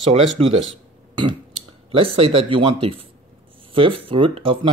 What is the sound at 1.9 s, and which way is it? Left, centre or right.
Speech, right.